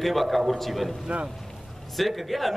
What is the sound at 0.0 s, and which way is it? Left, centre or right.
Speech, centre.